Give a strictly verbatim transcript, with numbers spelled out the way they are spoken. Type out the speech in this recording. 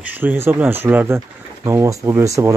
Kuchli hisoblanadi. Shularda novvos tug'ib bersa bola.